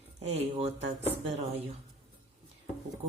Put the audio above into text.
Я його так збираю у.